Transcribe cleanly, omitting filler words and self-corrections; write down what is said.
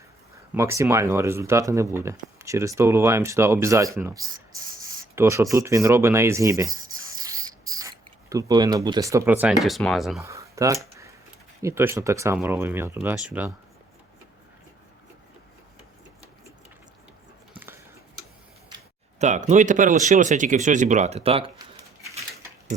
Максимального результату не буде. Через то вливаємо сюди обов'язково. То, що тут він робить на ізгибі. Тут повинно бути 100% смазано. Так. І точно так само робимо його туди-сюди. Так, ну і тепер лишилося тільки все зібрати, так?